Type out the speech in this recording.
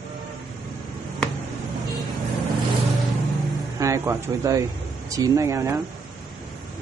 Hai quả chuối tây chín anh em nhé.